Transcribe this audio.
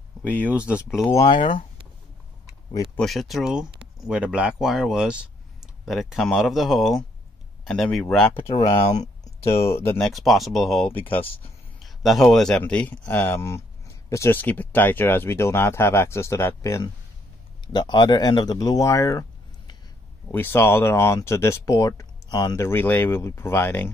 We use this blue wire, we push it through where the black wire was, let it come out of the hole, and then we wrap it around to the next possible hole because that hole is empty. Let's just keep it tighter as we do not have access to that pin. The other end of the blue wire, we solder on to this port on the relay we'll be providing.